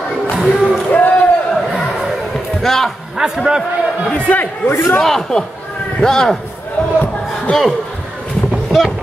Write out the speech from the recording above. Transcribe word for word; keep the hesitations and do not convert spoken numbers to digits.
Yeah. Ask him, ref. What do you say? You wanna give it up? Ah. No. No.